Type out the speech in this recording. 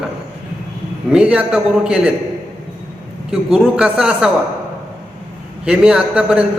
मी जे आता गुरु केलेत की गुरु कसा असावा हे मी आत्तापर्यंत.